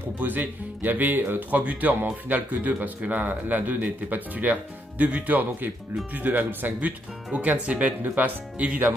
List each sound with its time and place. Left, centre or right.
0.2 s a man's voice: right